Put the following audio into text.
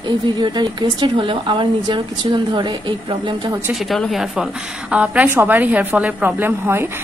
এই ভিডিওটা রিকোয়েস্টেড হলেও আমার নিজেরও কিছুদিন ধরে এই প্রবলেমটা হচ্ছে, সেটা হলো হেয়ার ফল। প্রায় সবারই হেয়ার ফলের প্রবলেম হয়।